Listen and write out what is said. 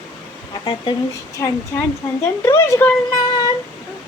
आता तनुष छान छान छान छान ड्रेस घालणार.